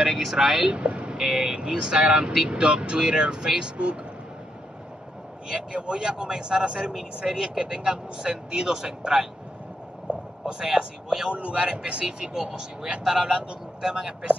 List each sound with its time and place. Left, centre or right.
0.0 s speech: centre
0.7 s speech: right
1.1 s speech: centre
2.3 s speech: centre
2.6 s speech: right
5.5 s speech: right
10.1 s a sound: right
10.4 s speech: centre
11.3 s speech: right